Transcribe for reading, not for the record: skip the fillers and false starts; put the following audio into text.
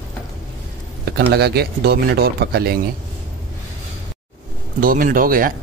ढक्कन लगा के 2 मिनट और पका लेंगे। 2 मिनट हो गया।